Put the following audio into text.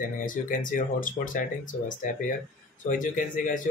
Then guys, you can see your hotspot settings. So guys, tap here. So as you can see guys,